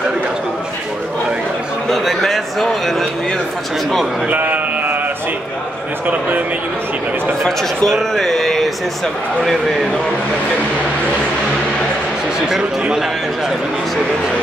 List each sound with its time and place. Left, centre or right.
1.9 s a man's voice: centre
4.3 s sheep: right
7.4 s speech: centre